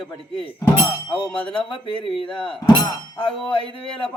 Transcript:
ఇప్పటికి అవో మదనవ్వ పేరు మీద అగో 5,000.